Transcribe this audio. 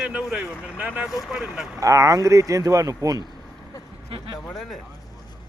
નવરાયું. મેં ના ના તો ઉપાડી નાખું. આ આંગળી ચીંધવાનું પૂન. મળે ને.